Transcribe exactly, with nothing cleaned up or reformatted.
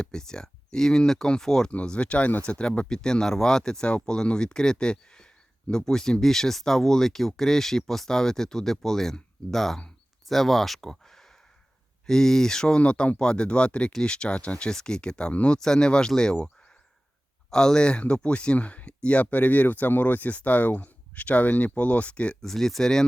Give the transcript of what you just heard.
Сипеться. І він некомфортно. Звичайно, це треба піти нарвати це полину, відкрити, допустим, більше ста вуликів криші і поставити туди полин. Да, це важко. І що воно там впаде, два-три кліща чи скільки там. Ну, це не важливо. Але, допустим, я перевірив, в цьому році ставив щавельні полоски з гліцерином.